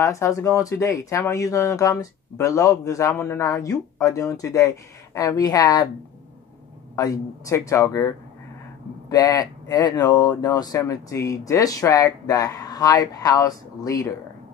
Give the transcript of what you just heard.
Guys, how's it going today? Tell my username in the comments below because I want to know how you are doing today. And we have a TikToker, Banno No 70 diss track, the Hype House leader.